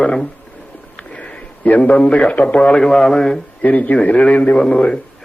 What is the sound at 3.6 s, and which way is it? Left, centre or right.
Speech, left.